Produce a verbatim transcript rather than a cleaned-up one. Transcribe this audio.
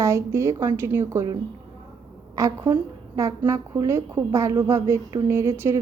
Like দিয়ে continue করুন। এখন ঢাকনা খুলে খুব ভালোভাবে একটু নেড়ে চেড়ে।